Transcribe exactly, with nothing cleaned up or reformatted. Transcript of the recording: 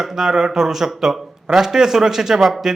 शकणारं ठरू शकतं. राष्ट्रीय सुरक्षेच्या बाबतीत.